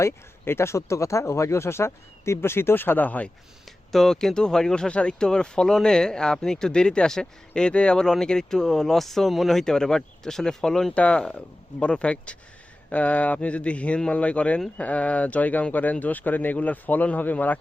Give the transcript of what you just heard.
এটা সত্য কথা। হোয়াইট গোল্ড শসা তীব্র শীতেও সাদা হয়। তো কিন্তু হোয়াইট গোল্ড শসার একটু আবার ফলনে আপনি একটু দেরিতে আসে, এতে আবার অনেকের একটু লসও মনে হইতে পারে, বাট আসলে ফলনটা বড় ফ্যাক্ট। আপনি যদি হিমালয় করেন, জয়গাম করেন, জোশ করেন, এগুলোর ফলন হবে।